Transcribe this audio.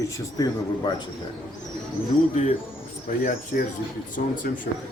Частину ви бачите. Люди стоять в черзі під сонцем, щоб